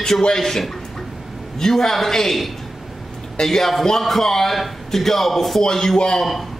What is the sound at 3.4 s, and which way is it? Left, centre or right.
A man's voice, centre.